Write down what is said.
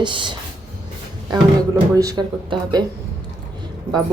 এখন এগুলো পরিষ্কার করতে হবে। বাবু।